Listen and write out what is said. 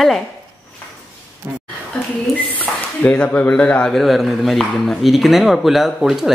അല്ലേ? ഗൈസ്, അപ്പോൾ ഇവളുടെ ഒരു ആഗ്രഹമായിരുന്നു ഇതുമാതിരി ഇരിക്കുന്നതിന് കുഴപ്പമില്ല, അത് പൊളിച്ചു.